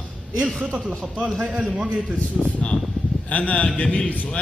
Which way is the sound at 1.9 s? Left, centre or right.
Right.